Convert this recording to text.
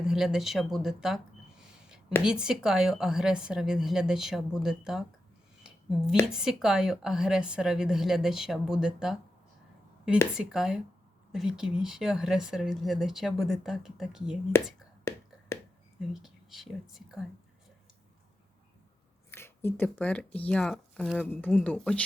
Глядача буде так. Відсікаю агресора від глядача, буде так. Відсікаю агресора від глядача, буде так. Відсікаю. На віки вічні агресора від глядача, буде так і так є. Відсікаю. На віки вічні відсікаю. І тепер я буду.